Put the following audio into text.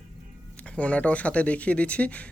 ওনাটাও সাথে দেখিয়ে দিচ্ছি।